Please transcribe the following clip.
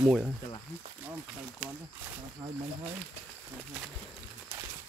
មួយ កន្លះ មកទៅទាន់ហើយមិញហើយ។